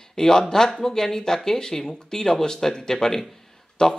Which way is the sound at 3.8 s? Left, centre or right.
Left.